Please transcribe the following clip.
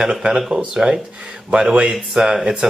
Ten of Pentacles, right? By the way, it's